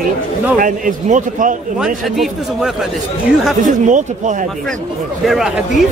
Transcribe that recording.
No. And it's multiple. One hadith doesn't work like this. You have This is multiple hadiths. My friend, there are hadiths.